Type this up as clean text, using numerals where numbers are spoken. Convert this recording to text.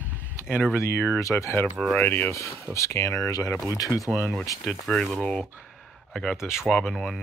And over the years, I've had a variety of scanners. I had a Bluetooth one, which did very little. I got the Schwaben one,